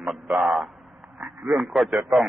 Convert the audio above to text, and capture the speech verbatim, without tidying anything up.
มดา เรื่องก็จะต้อง